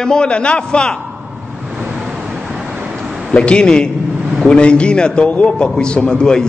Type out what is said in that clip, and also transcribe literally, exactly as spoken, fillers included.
Mola nafa. Lakini kuna ingine ataogopa kuisoma dua hii.